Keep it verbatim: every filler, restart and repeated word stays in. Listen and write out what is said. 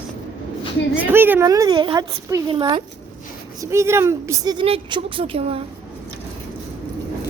Spiderman hadi. Hadi Spiderman. Spiderman bisikletine çubuk sokuyorum ha.